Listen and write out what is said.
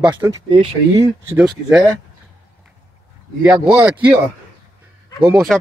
Bastante peixe aí, se Deus quiser. E agora aqui, ó, vou mostrar.